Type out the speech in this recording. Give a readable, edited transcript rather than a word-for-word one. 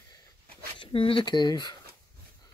Through the cave.